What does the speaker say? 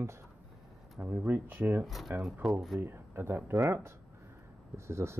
And we reach in and pull the adapter out. This is a